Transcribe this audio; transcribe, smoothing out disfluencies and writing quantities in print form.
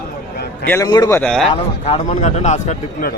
గెలం కూడా పోతా. కాడమని కట్టండి, ఆస్కార్ తిప్పినాడు.